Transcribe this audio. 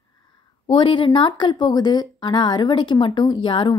ஓரிரு நாட்கள் போகுது. ஆனா அறுவடைக்கு மட்டும் யாரும்